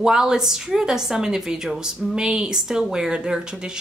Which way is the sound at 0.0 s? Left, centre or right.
Centre.